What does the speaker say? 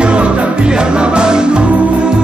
Tapi alabandu.